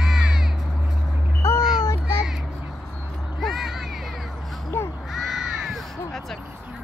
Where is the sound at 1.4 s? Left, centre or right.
Left.